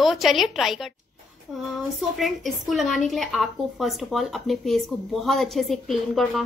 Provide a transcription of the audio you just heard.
तो चलिए ट्राई कर। सो फ्रेंड, इसको लगाने के लिए आपको first of all अपने फेस को बहुत अच्छे से क्लीन करना।